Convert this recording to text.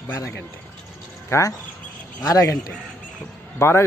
12 घंटे। क्या? 12 घंटे। 12।